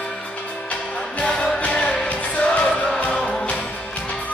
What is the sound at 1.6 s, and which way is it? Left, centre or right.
Music, centre.